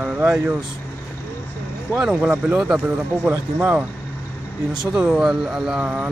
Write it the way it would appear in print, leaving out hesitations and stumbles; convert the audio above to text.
La verdad, ellos jugaron con la pelota, pero tampoco lastimaban. Y nosotros a la